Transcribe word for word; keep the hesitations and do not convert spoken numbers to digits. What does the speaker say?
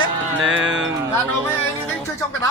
หนึ่ง ជួយចុងកណ្ដាល។